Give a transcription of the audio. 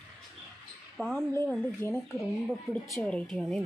பாம்புலேயே வந்து எனக்கு ரொம்ப பிடிச்ச வெரைட்டி வந்து.